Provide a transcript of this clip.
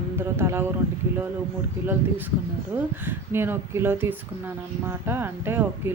అందరూ తలా 2 కిలోలు 3 కిలోలు తీసుకున్నారు. నేను 1 కిలో తీసుకున్నాను అనమాట. అంటే 1 కిలో.